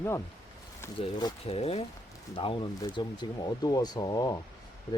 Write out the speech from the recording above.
이제 이렇게 나오는데 좀 지금 어두워서.